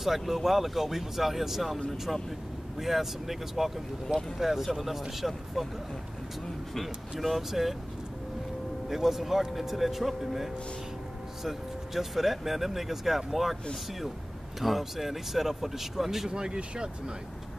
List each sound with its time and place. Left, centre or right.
0.3 s speech: centre
2.8 s speech: centre
6.7 s speech: centre
8.8 s speech: centre
14.6 s speech: centre
16.3 s speech: right